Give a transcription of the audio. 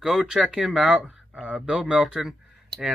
Go check him out, Bill Melton. And